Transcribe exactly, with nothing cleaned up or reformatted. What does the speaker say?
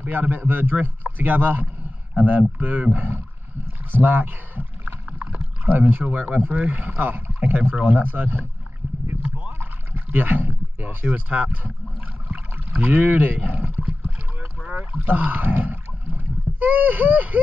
We had a bit of a drift together and then boom, smack. Not even sure where it went through. Oh, it came through on that side. Hit the spine? Yeah, yeah, she was tapped. Beauty. Good work, bro. Ah.